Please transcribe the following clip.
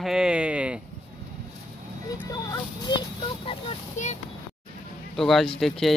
है। तो गाइस देखिए।